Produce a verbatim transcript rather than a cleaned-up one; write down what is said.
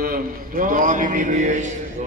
Doamne miluiește!